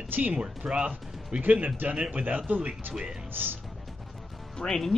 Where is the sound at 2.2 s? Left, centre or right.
Right.